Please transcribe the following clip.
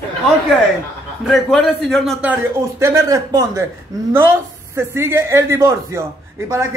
Ok, recuerde, señor notario, usted me responde, no se sigue el divorcio. Y para que